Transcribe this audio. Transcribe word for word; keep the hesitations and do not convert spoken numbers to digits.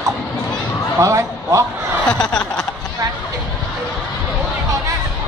Mời ơi, ủa?